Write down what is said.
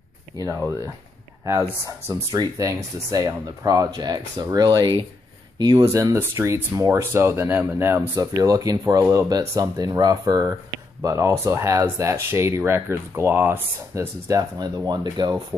You know, has some street things to say on the project. So really, he was in the streets more so than Eminem. So if you're looking for a little bit something rougher, but also has that Shady Records gloss, this is definitely the one to go for.